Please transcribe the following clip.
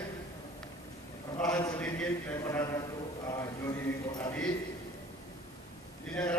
Tambahan sedikit daripada Datuk Johnny Ego tadi. Di daerah